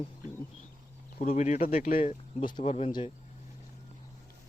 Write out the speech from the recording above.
পুরো ভিডিওটা দেখলে বুঝতে পারবেন যে।